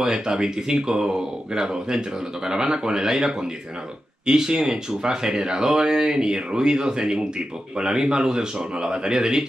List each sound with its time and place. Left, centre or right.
0.0 s speech: right